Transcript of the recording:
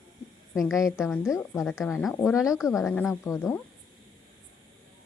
வெங்காயத்தை வந்து வதக்க வேணாம், ஓரளவுக்கு வதங்கினா போதும்.